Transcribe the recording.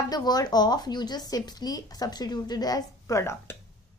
The word of, you just simply substitute it as product.